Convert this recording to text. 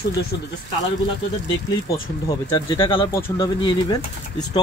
সুন্দর সুন্দর জাস্ট কালারগুলো আপনাদের দেখলেই পছন্দ হবে, যার যেটা কালার পছন্দ হবে নিয়ে নেবেন। স্টক।